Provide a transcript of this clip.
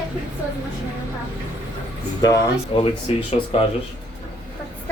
Кольцо з машини, так. Да. Олексій, що скажеш?